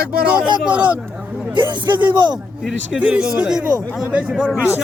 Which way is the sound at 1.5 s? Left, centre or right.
Right.